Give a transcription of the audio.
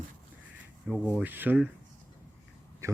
요것을.